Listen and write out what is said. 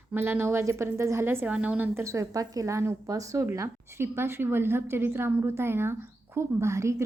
मला 9 वाजेपर्यंत झालं सेवा. 9 नंतर स्वयंपाक केला आणि उपवास सोडला. श्रीपाद श्री वल्लभ चरित्रामृत आहे ना, खूप भारी.